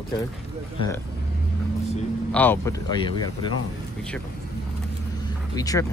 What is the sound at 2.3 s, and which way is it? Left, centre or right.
Speech, centre.